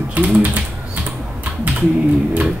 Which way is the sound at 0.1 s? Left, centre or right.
Right.